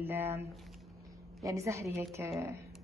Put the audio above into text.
يعني زهري هيك.